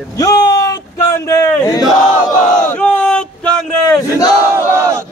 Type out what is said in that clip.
Youth Congress Zindabad. Youth Congress Zindabad.